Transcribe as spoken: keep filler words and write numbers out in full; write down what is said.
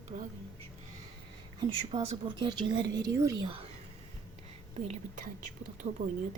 Toprağa gömmüş. Hani şu bazı burgerciler veriyor ya. Böyle bir taç. Bu da top oynuyor.